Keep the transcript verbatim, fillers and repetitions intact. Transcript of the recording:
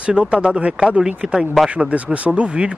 Se não tá dado o recado, o link tá embaixo na descrição do vídeo.